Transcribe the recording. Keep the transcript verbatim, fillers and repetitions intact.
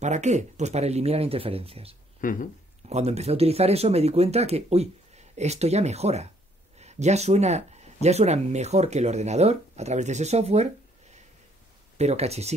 ¿Para qué? Pues para eliminar interferencias. Ujú. Cuando empecé a utilizar eso me di cuenta que, uy, esto ya mejora. Ya suena, ya suena mejor que el ordenador a través de ese software, pero cachesí.